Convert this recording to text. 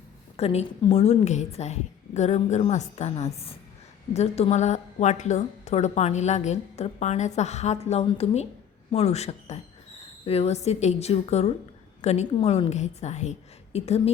कणिक मळून घ्यायचं आहे गरम गरम असतानाच. जर तुम्हाला वाटलं थोडं पाणी लागेल तर पाण्याचा हात लावून तुम्ही मळू शकताय. व्यवस्थित एकजीव करून कणिक मळून घ्यायचं आहे. इथं मी.